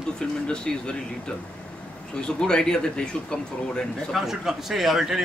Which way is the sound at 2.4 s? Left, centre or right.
Centre.